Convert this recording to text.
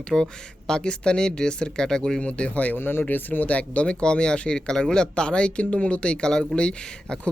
পাকিস্তানি ড্রেসের ক্যাটাগরির মধ্যে হয়, অন্যান্য ড্রেসের মধ্যে একদমই কমই আসে এই কালারগুলো। আর তারাই কিন্তু মূলত এই কালারগুলোই খুব।